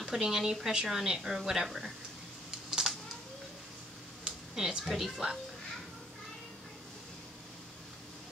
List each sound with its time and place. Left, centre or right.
0.0 s speech: centre
2.9 s a sound: centre
4.6 s a woman's voice: centre